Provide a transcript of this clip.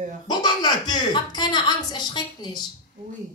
Bobanga te. Habt keine Angst, erschreckt nicht.